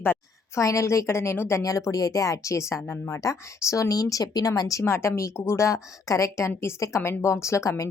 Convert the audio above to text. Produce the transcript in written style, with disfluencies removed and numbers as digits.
ఫైనల్గా ఇక్కడ నేను ధనియాల పొడి అయితే యాడ్ చేశాను అనమాట. సో నేను చెప్పిన మంచి మాట మీకు కూడా కరెక్ట్ అనిపిస్తే కమెంట్ బాక్స్లో కమెంట్.